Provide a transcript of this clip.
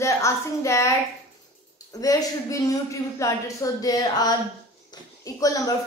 They're asking that where should be new tree be planted, so there are equal number of